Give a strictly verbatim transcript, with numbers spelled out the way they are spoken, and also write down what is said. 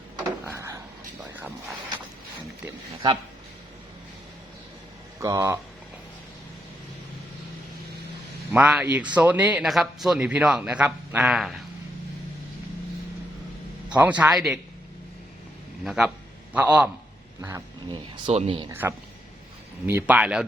อ่าดอยคำ เต็มนะครับ ก็ มาอีกโซนนี้นะครับโซนนี้พี่น้องนะครับอ่า ของใช้เด็ก นะครับผ้าอ้อมนะครับนี่โซนนี้นะครับ มีป้ายแล้ว